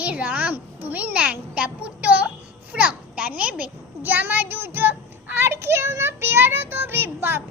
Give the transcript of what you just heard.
রাম, তুমি ন্যাংটা পুটো, ফ্রকটা নেবে, জামা দুটো, আর খেও না পেয়ারা তবে বাপ।